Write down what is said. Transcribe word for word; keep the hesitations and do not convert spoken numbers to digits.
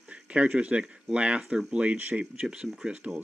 Characteristic lath or blade-shaped gypsum crystals.